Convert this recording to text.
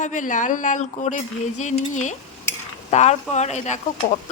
লাল লাল করে ভেজে নিয়ে তারপর এ দেখো কত।